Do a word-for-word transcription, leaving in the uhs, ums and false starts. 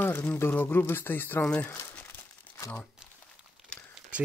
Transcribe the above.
Enduro Gruby z tej strony. No.